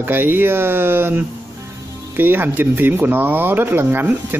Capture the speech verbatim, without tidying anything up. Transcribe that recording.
Cái cái hành trình phím của nó rất là ngắn.